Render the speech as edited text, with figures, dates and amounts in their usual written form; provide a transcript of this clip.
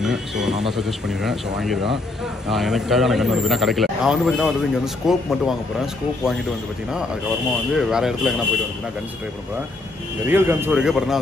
So நான் தான் suggest பண்ணிடுவேன். ஸோ வாங்கிடுவேன். நான் எனக்கு தேவையான கன் வந்து பார்த்தீங்கன்னா கிடைக்கல. நான் வந்து பார்த்தீங்கன்னா வந்து இங்கே வந்து ஸ்கோப் மட்டும் வாங்க போகிறேன். ஸ்கோப் வாங்கிட்டு வந்து பார்த்தீங்கன்னா அதுக்கப்புறமா வந்து வேறு இடத்துல எங்கன்னா போயிட்டு வந்து பார்த்தீங்கன்னா கன்ஸ் ட்ரை பண்ண போகிறேன். இந்த ரியல் கன்ஸும் இருக்குது. பட் ஆனால்.